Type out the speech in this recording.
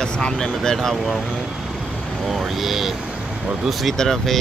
सामने मैं बैठा हुआ हूँ और ये और दूसरी तरफ है।